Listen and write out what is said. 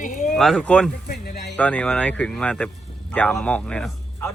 มาทุกคน ตอนนี้วันนี้ขึ้นมาแต่ยามหมองเลยเนาะ.